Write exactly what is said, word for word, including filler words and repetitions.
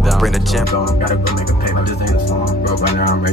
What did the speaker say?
Bring the gym. Gotta go make a paper, this ain't a song. Bro, running around.